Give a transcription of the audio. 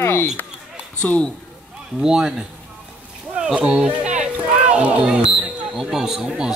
3, 2, 1. Uh-oh. No good. Almost, almost.